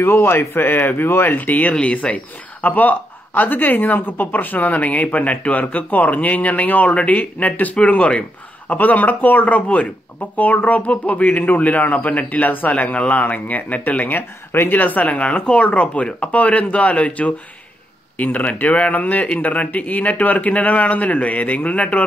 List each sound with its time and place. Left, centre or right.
0.0 s speech: left